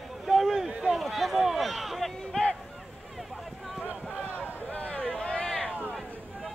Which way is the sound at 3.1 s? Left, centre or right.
Centre.